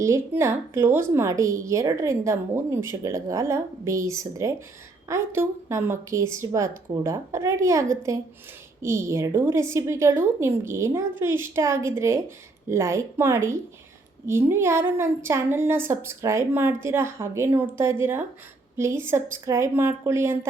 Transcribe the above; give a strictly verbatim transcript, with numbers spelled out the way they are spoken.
ಲಿಡ್ನ close ಮಾಡಿ ಎರಡರಿಂದ ಮೂರು ನಿಮಿಷಗಳ ಕಾಲ ಬೇಯಿಸಿದ್ರೆ ಆಯಿತು, ನಮ್ಮ ಕೇಸರಿ ಬಾತ್ ಕೂಡ ರೆಡಿ ಆಗುತ್ತೆ. ಈ ಎರಡೂ ರೆಸಿಪಿಗಳು ನಿಮ್ಗೆ ಏನಾದರೂ ಇಷ್ಟ ಆಗಿದರೆ ಲೈಕ್ ಮಾಡಿ. ಇನ್ನೂ ಯಾರು ನನ್ನ ಚಾನಲ್ನ ಸಬ್ಸ್ಕ್ರೈಬ್ ಮಾಡ್ತೀರಾ, ಹಾಗೆ ನೋಡ್ತಾ ಇದ್ದೀರಾ, ಪ್ಲೀಸ್ ಸಬ್ಸ್ಕ್ರೈಬ್ ಮಾಡ್ಕೊಳ್ಳಿ ಅಂತ.